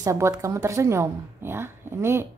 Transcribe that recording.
Bisa buat kamu tersenyum ya. Ini.